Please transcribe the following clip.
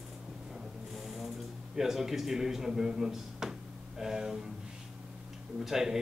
Yeah, so it gives the illusion of movement. It would take